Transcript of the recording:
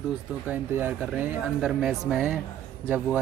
दोस्तों का इंतज़ार कर रहे हैं, अंदर मैस में है, जब वो।